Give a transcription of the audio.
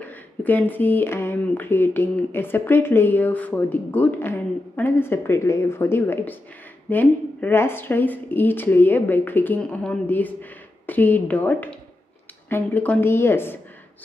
You can see I am creating a separate layer for the good and another separate layer for the vibes. Then rasterize each layer by clicking on these three dot and click on the yes.